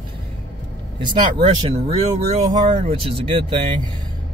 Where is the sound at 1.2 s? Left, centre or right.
Right.